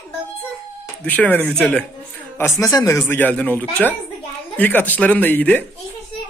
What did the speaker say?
Düşüremedim bir türlü. Aslında sen de hızlı geldin oldukça. Ben hızlı geldim. İlk atışların da iyiydi. İlk.